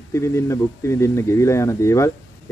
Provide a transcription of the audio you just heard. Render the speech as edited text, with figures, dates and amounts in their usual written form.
භුක්ති විඳින්න භුක්ති විඳින්න ගෙවිලා යන දේවල්.